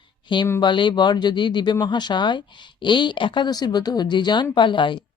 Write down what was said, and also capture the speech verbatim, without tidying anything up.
হেম বলে, বর যদি দিবে মহাশয়, এই একাদশীর ব্রত যে জন পালায়।